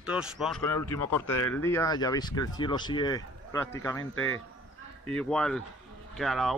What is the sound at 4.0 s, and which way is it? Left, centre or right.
Speech, left.